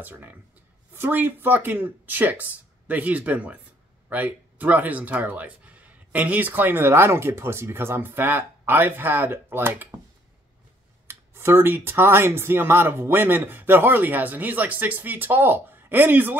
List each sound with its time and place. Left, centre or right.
0.0 s speech: right
11.1 s speech: right